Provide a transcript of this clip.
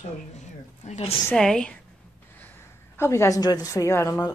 I gotta say, hope you guys enjoyed this video. I don't know.